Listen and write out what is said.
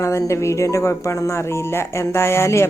അതെന്റെ വീഡിയോന്റെ കുഴപ്പമാണെന്ന് അറിയില്ല. എന്തായാലും.